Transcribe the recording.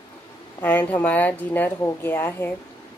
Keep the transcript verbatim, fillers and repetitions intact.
And हमारा dinner हो गया है।